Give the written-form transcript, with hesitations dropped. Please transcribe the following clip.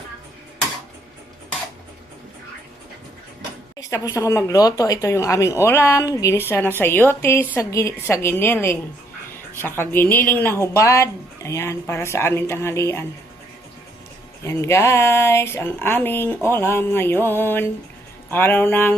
Guys, tapos na ako magluto. Ito yung aming ulam. Ginisa na sayote sa giniling. Saka giniling na hubad. Ayan, para sa aming tanghalian. Yan guys, ang aming ulam ngayon. Araw ng